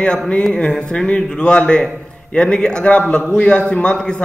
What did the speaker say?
अपनी श्रेणी जुड़वा लें, यानी कि अगर आप लघु या सीमांत किसान।